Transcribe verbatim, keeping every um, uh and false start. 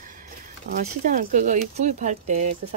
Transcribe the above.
어, 시장 그거 구입할 때 그.